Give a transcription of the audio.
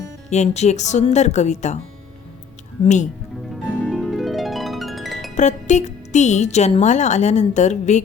यांची एक सुंदर कविता, मी. प्रत्येक ती जन्माला आल्यानंतर.